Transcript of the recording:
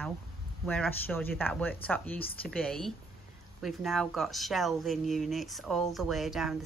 Where I showed you that worktop used to be, we've now got shelving units all the way down the